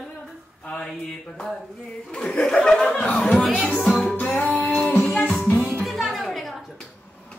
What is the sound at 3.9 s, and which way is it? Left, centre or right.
Music, centre.